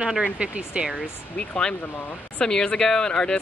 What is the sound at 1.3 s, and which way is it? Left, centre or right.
Speech, centre.